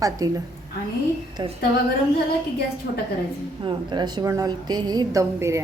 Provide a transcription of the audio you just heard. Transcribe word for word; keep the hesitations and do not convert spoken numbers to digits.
पातेलं. आणि तर तवा गरम झाला की गॅस छोटा करायचा. हां, तर अशी बनवली ते ही दम बिर्याणी.